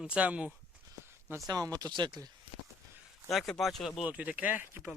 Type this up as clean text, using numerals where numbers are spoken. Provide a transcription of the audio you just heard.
На цьому мотоциклі. Як ви бачили, було тут таке, типу.